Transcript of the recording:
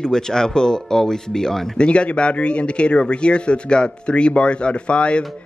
Which I will always be on. Then you got your battery indicator over here, so it's got 3 bars out of 5.